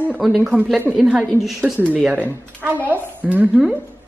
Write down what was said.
Und den kompletten Inhalt in die Schüssel leeren. Alles? Mhm.